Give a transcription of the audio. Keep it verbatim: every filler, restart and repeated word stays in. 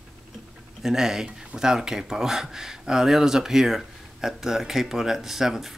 in A without a capo. Uh, the other's up here at the capo at the seventh.